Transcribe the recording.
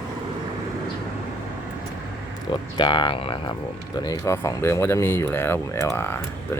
กดกลางนะครับผม ตัวนี้ก็ของเดิมก็จะมีอยู่แล้วผม LR ตัว